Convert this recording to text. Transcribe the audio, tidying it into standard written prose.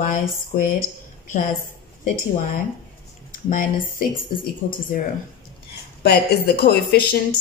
Squared plus 30y minus 6 is equal to 0. But is the coefficient